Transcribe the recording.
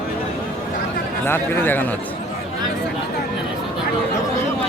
দাঁত কেটে দেখানো হচ্ছে।